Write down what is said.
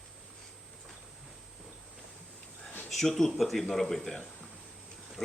Що тут потрібно робити?